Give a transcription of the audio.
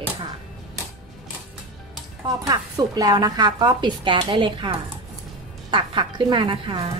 ค่ะ พอผักสุกแล้วนะคะ ก็ปิดแก๊สได้เลยค่ะ ตักผักขึ้นมานะคะ